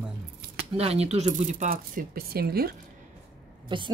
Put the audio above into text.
Да, они тоже были по акции по 7 лир.